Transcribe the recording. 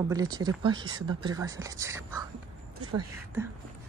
Были черепахи, сюда привозили черепах своих, да?